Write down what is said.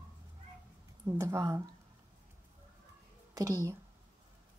2, 3.